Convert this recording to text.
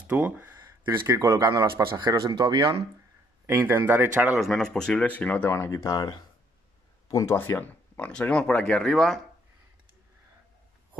Tú tienes que ir colocando a los pasajeros en tu avión e intentar echar a los menos posibles, si no te van a quitar puntuación. Bueno, seguimos por aquí arriba.